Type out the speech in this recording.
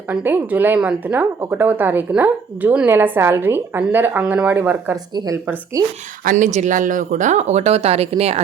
అంటే జూలై మంత్న 1వ తారీఖున జూన్ నెల శాలరీ అందరు అంగన్వాడీ వర్కర్స్కి, హెల్పర్స్కి అన్ని జిల్లాల్లో కూడా 1వ తారీఖునే.